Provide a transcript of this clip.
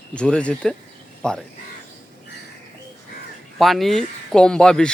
ঝরে যেতে পারে। পানি কম বা বেশি।